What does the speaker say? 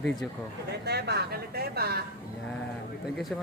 Video ko. Ayan. Thank you so much.